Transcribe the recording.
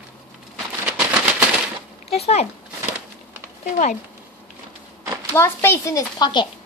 Just wide. Pretty wide. A lot of space in this pocket.